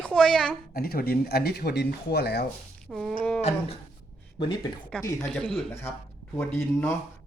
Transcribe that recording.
ครัวยัง อันนี้ถั่วดิน อันนี้ถั่วดินคั่วแล้ว โอ้ อันวันนี้เป็นคุกกี้ธัญพืชนะครับ ถั่วดินเนาะ